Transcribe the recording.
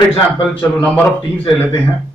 Example चलो number of teams ले लेते हैं।